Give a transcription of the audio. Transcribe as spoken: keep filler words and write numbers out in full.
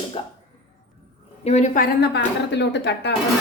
കൊടുക്കാം. ഇനി ഒരു പരന്ന പാത്രത്തിലോട്ട് തട്ടാം.